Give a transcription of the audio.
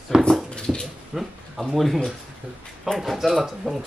응? 앞머리만. 형 다 잘랐잖아. 형.